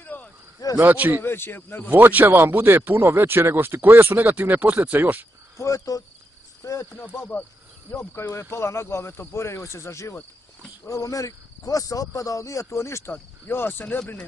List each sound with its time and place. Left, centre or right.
0.0 s a sound: left
0.7 s speech: right
1.2 s speech: left
1.9 s speech: right
5.6 s speech: left
6.6 s cricket: left
6.9 s cricket: left
8.0 s speech: left
10.9 s speech: left
13.1 s cricket: left